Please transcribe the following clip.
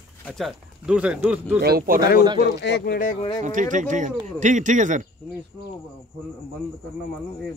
अच्छा, दूर से, दूर दूर से। ऊपर। अरे ऊपर, एक मिनट, एक मिनट, एक मिनट। ठीक ठीक ठीक है, ठीक ठीक है सर। तुम इसको खोल बंद करना मालूम? ये।